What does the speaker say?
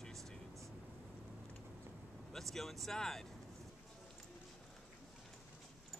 Students. Let's go inside.